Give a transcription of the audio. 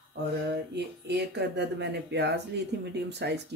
और ये एक अदद मैंने प्याज ली थी मीडियम साइज़ की।